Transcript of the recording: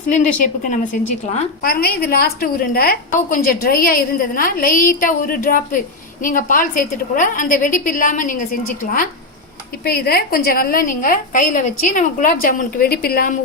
Cylinder ஷேப்புக்கு நம்ம செஞ்சுக்கலாம். பாருங்க, இது லாஸ்ட் உருண்டை. மாவு கொஞ்சம் ட்ரையாக இருந்ததுன்னா லைட்டாக ஒரு ட்ராப்பு நீங்கள் பால் சேர்த்துட்டு கூட அந்த வெடிப்பு இல்லாமல் நீங்கள் செஞ்சுக்கலாம். இப்போ இதை கொஞ்சம் நல்லா நீங்கள் கையில் வச்சு நம்ம குலாப் ஜாமுனுக்கு வெடிப்பு இல்லாமல்.